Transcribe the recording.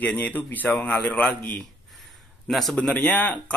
Itu bisa mengalir lagi. Nah, sebenarnya.